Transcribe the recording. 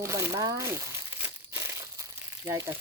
บ้านๆค่ะ ยายก็